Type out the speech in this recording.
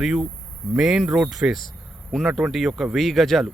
మరియు main road face ఉన్నటువంటి ఈ యొక్క 1000 గజాలు.